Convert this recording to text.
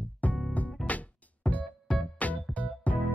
(no speech)